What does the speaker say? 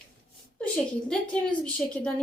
Bu şekilde temiz bir şekilde.